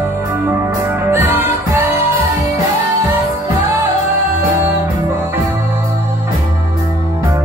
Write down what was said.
The greatest love of all.